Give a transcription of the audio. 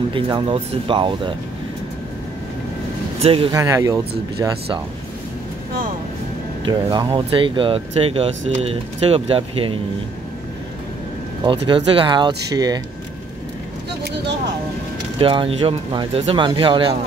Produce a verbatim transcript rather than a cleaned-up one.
们平常都吃薄的，这个看起来油脂比较少。嗯。对，然后这个这个是这个比较便宜。哦，这个这个还要切。这不是都好了吗？对啊，你就买这，这蛮漂亮的。